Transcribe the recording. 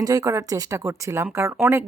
Enjoy করার চেষ্টা করছিলাম, কারণ অনেক।